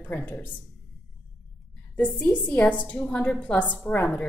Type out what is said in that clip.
Printers. The CCS 200 Plus spirometer